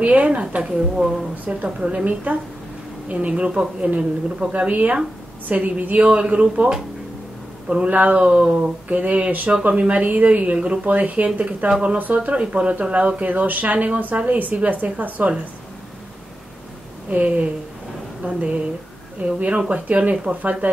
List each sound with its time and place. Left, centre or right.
0.0 s speech: right
2.3 s a woman's voice: right
17.1 s speech: right